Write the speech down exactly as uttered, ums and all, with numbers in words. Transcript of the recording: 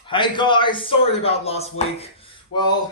Hey guys, sorry about last week. Well,